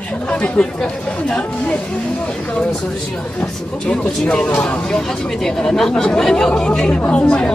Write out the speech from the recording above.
ちょっと違うな。今日初めてやからな。よう聞いてる。